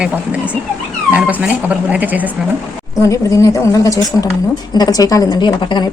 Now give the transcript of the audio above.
అయిపోతుంది అనేసి దానికోసమని కొబ్బరి బూరెలు అయితే చేసేస్తున్నాను. ఇదిగోండి, ఇప్పుడు దీన్ని అయితే ఉండలుగా చేసుకుంటాను నేను. ఇందాక చేయకాలిందండి, ఇలా పట్టగానే.